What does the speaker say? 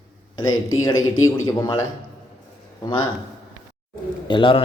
அதே டீ கடைக்கு டீ குடிக்க போமால போமா. எல்லாரும்.